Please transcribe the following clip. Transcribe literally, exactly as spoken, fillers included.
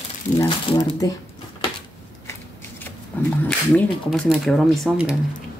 Las guardé. Vamos a ver, miren cómo se me quebró mi sombra.